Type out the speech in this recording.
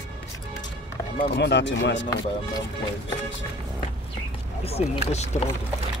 Comot that thing, my Number ya mee mkpọ. Isi enwego struggle.